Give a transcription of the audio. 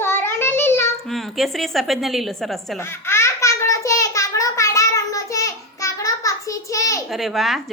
ધોરો ને લીલો. કેસરી, સફેદ ને લીલો. સરસ, ચલો. આ કાગડો છે. કાગડો કાળા રંગનો છે. કાગડો પક્ષી છે. અરે વાહ.